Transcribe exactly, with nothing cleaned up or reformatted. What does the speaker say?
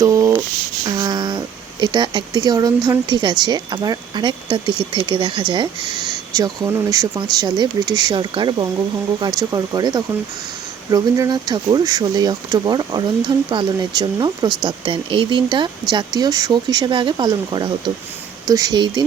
তো এটা একদিকে অরন্ধন ঠিক আছে, আবার আরেকটা দিকে থেকে দেখা যায়, যখন উনিশশো পাঁচ সালে ব্রিটিশ সরকার বঙ্গভঙ্গ কার্যকর করে, তখন রবীন্দ্রনাথ ঠাকুর ষোলোই অক্টোবর অরন্ধন পালনের জন্য প্রস্তাব দেন। এই দিনটা জাতীয় শোক হিসেবে আগে পালন করা হতো। তো সেই দিন।